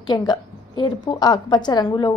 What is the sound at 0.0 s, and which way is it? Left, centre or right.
A woman's voice, centre.